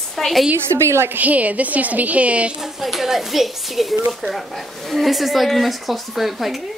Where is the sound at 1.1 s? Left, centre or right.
Right.